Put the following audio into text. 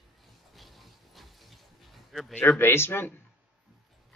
Is there a basement?